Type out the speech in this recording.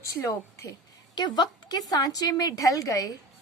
कुछ लोग थे कि वक्त के सांचे में ढल गए।